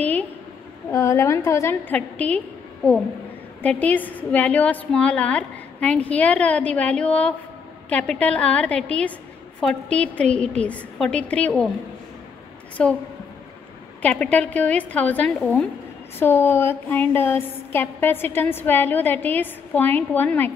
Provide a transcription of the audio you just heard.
11,030 ohm, that is value of small r, and here the value of capital R, that is 43, it is 43 ohm. So capital Q is 1000 ohm. So and capacitance value, that is 0.1.